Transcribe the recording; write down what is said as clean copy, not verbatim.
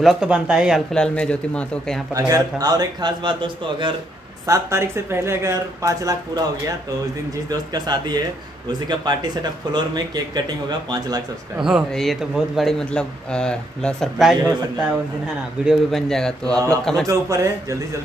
Blog तो बनता ही हाल फिलहाल में ज्योति महतो के यहाँ पर लगा था। और एक खास बात दोस्तों, अगर 7 तारीख से पहले अगर 5 लाख पूरा हो गया तो उस दिन जिस दोस्त का शादी है उसी का party setup floor में केक कटिंग होगा, 5 लाख सब्सक्राइबर। ये तो बहुत बड़ी मतलब सरप्राइज हो सकता है उस दिन, है ना, वीडियो भी बन जाएगा। तो आप लोग कमेंट के ऊपर है, जल्दी जल्दी।